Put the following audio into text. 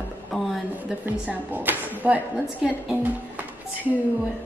On the free samples. But let's get into